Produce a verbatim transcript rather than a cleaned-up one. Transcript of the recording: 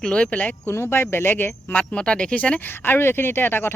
লৈ পেলাই কোনোবাই বেলেগে মাত মতা দেখিছেনে? আৰু এইখিনিতে এটা কথা।